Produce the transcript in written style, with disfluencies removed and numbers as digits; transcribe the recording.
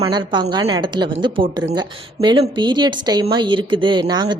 மணற்பாங்கான இடத்துல வந்து போட்டுருங்க. மேலும் பீரியட்ஸ் டைமாக இருக்குது, நாங்கள்